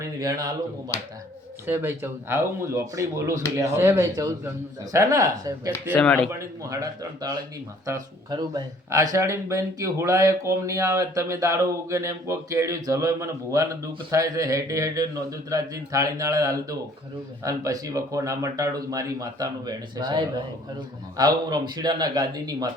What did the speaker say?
વેણ આલો હું માતા. છે ભાઈ 14. આવું હું ઝોપડી બોલું છું લ્યા હો. છે ભાઈ 14 ગણનું. છે ને છે કે તે છે માડી. બાપણી હું 3.5 તાળીની માતા છું. ખરું ભાઈ. આષાઢી બેન કે હુળાએ કોમ નહીં આવે, તમે દાડો ઉગે ને એમ કો કેડ્યું જલોય, મને ભુવાને દુઃખ થાય છે, હેડે હેડે નોંધુતરાજીને થાળી નાળે હાલ દો. ખરું ભાઈ. અને પછી વખો ના મટાડું તો મારી માતાનું વેણ છે. ભાઈ ભાઈ, ખરું ભાઈ. આવું હું રમશીડાના ગાદીની માતા.